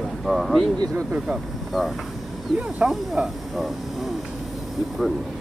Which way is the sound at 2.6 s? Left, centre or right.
Right.